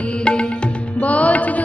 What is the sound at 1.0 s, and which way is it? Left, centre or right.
Music, left.